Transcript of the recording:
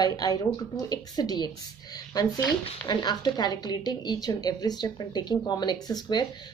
I wrote 2x dx, and see, and after calculating each and every step and taking common x square,